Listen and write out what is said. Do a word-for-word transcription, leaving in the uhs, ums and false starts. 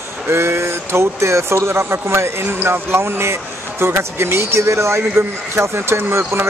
Uh, Tóti eða Þórður Rafn að koma inn af láni. Þú hefur kannski ekki mikið verið á æfingum hjá þeim tveimur, búin að